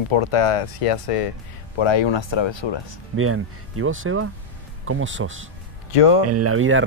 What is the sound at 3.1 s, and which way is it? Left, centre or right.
Speech, right.